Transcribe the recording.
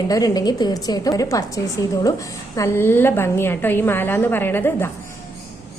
വേണ്ടവരുണ്ടെങ്കിൽ തീർച്ചയായിട്ടും അവർ പർച്ചേസ് ചെയ്തോളൂ. നല്ല ഭംഗിയാട്ടോ ഈ മാല എന്ന് പറയണത്. ഇതാ.